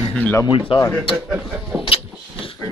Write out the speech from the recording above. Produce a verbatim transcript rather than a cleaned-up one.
La mulți ani!